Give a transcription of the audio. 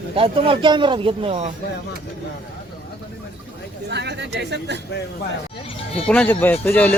काय तुम्हाला कॅमेरात घेत नाही बाबा. हे कुणाचे भाई तुझ्या?